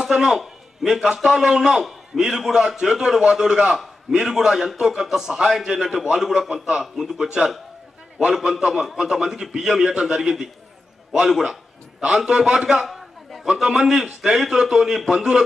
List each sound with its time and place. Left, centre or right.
0.0 s a man's voice: centre
8.5 s a man's voice: centre
13.5 s a man's voice: centre